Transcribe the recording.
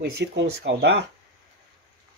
Conhecido como escaldar.